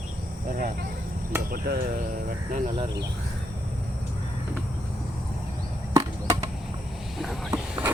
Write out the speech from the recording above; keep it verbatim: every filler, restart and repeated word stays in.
வேற இந்த கொட்டை வெட்டினா நல்லா இருக்கும்டா.